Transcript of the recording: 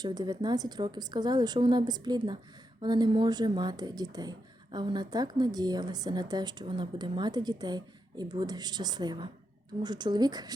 В 19 років сказали, що вона безплідна, вона не може мати дітей. А вона так надіялася на те, що вона буде мати дітей і буде щаслива. Тому що чоловік